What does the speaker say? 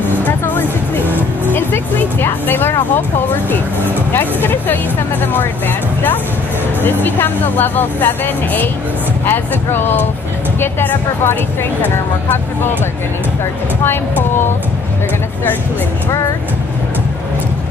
That's all in 6 weeks. In 6 weeks, yeah. They learn a whole pole routine. Now I'm just going to show you some of the more advanced stuff. This becomes a level 7, 8 as the girls get that upper body strength and are more comfortable. They're going to start to climb poles. They're going to start to invert.